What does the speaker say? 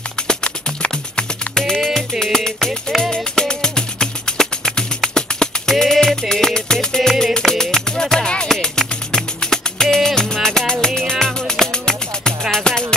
T, T, T, T, T. T, T, T, T, T. Começar. E uma galinha rojão, traz a.